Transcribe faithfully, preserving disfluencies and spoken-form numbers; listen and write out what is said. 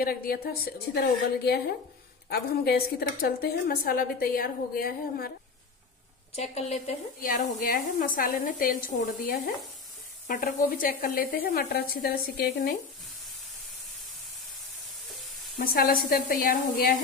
रख दिया था, अच्छी तरह उबल गया है। अब हम गैस की तरफ चलते हैं। मसाला भी तैयार हो गया है हमारा, चेक कर लेते हैं। तैयार हो गया है, मसाले ने तेल छोड़ दिया है। मटर को भी चेक कर लेते हैं, मटर अच्छी तरह सिके कि नहीं। मसाला अच्छी तरह तैयार हो गया है।